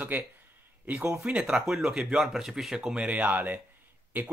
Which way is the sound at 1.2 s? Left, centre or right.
Right.